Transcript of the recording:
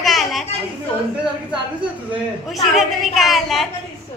काय आलात? चालूच आहे तुझं. उशिरा तुम्ही काय आलात?